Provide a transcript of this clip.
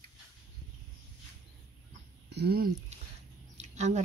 Angger.